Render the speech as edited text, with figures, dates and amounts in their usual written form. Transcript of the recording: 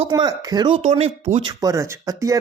ટૂંકમાં ખેડૂતોની પૂછપરછ અત્યારે.